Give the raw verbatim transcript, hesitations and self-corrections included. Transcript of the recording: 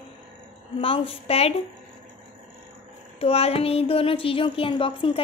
Mouse pad. तो आज हम इन्हीं दोनों चीज़ों की अनबॉक्सिंग।